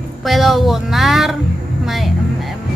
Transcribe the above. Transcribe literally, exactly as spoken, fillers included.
Puedo abonar.